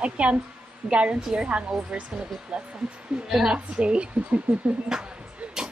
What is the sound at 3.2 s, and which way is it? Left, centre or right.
Speech, centre.